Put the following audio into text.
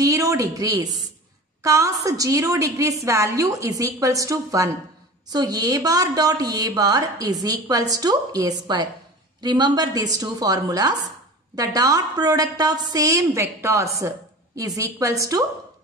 0 degrees. Cos 0 degrees value is equals to 1. So A bar dot A bar is equals to A square. Remember these two formulas. The dot product of same vectors is equals to